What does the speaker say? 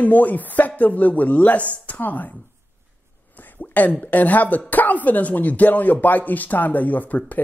More effectively with less time. And have the confidence when you get on your bike each time that you have prepared.